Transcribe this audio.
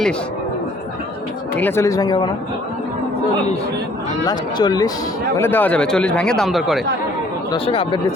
40, এগুলা 40 ভেঙে হবে না? লাস্ট 40 হলে দেওয়া যাবে, 40 ভেঙে দাম দর করে। দর্শক, আপডেট দিচ্ছি।